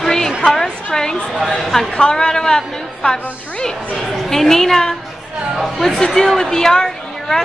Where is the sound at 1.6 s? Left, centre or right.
Centre.